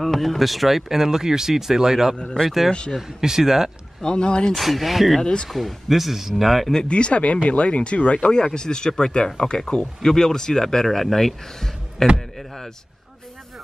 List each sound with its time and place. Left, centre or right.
0.0 s speech: centre
4.0 s speech: left
4.5 s speech: centre
5.2 s speech: left
5.5 s speech: centre
6.9 s speech: left
8.5 s speech: left
10.0 s speech: centre
12.4 s a sound: centre